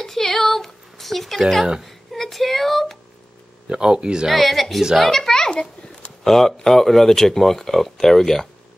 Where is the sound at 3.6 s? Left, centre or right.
Centre.